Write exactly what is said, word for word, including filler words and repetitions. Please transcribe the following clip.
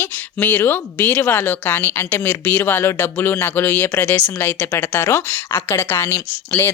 మీరు బీరువాలో కానీ, అంటే మీరు బీరువాలో డబ్బులు నగలు ఏ ప్రదేశంలో అయితే పెడతారో అక్కడ కానీ, లేదా.